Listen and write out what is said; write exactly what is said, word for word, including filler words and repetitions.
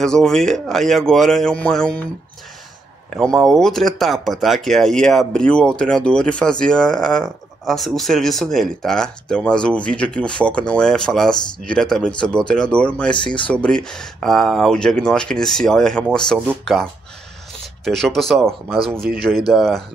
Resolver, aí agora é uma, é um, é uma outra etapa, tá? Que aí é abrir o alternador e fazer a, a, a, o serviço nele, tá? Então, mas o vídeo aqui, o foco não é falar diretamente sobre o alternador, mas sim sobre a, o diagnóstico inicial e a remoção do carro. Fechou, pessoal? Mais um vídeo aí da,